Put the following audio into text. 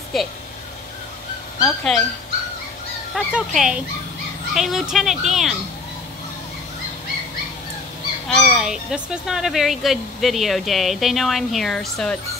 It. Okay. That's okay. Hey, Lieutenant Dan. All right. This was not a very good video day. They know I'm here, so it's